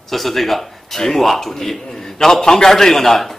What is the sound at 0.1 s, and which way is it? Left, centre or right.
A man's voice, centre.